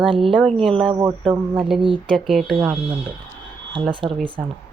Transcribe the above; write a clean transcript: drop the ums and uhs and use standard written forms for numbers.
നല്ല ഭംഗിയുള്ള ബോട്ടും നല്ല നീറ്റൊക്കെ ആയിട്ട് കാണുന്നുണ്ട്. നല്ല സർവീസാണ്.